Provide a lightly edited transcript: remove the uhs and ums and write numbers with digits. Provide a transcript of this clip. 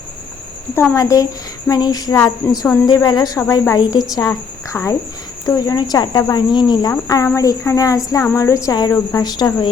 তো আমাদের মানে রাত সন্ধেবেলা সবাই বাড়িতে চা খায়, তো ওই জন্য চাটা বানিয়ে নিলাম। আর আমার এখানে আসলে আমারও চায়ের অভ্যাসটা হয়ে।